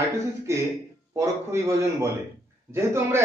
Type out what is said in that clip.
মাইটোসিসকে পরোক্ষ বিভাজন বলে। যেহেতু আমরা